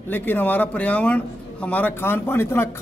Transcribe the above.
लेकिन हमारा पर्यावरण, हमारा खान पान इतना।